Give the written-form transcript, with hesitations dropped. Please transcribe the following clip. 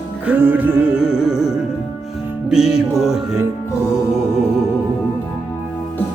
그를 미워했고.